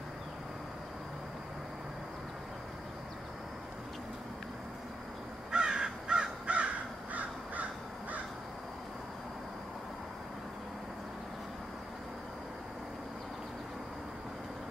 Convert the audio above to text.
(no speech)